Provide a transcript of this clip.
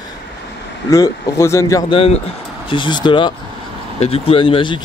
Le Rosengarten qui est juste là. Et du coup l'Animagique.